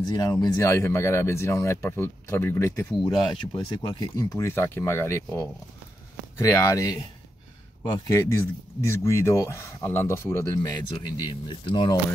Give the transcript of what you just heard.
Benzina in un benzinaio che magari la benzina non è proprio tra virgolette pura e ci può essere qualche impurità che magari può creare qualche disguido all'andatura del mezzo. Quindi ho detto no, no,